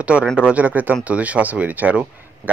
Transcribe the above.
2 రోజుల క్రితం తుదిశ్వాస విడిచారు.